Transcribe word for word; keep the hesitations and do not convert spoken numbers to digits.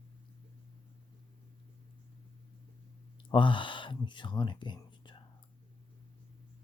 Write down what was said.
아, 이상하네 게임 진짜.